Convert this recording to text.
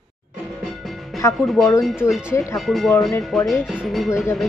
ঠাকুর বরণ চলছে, ঠাকুর বরণের পরে শুরু হয়ে যাবে।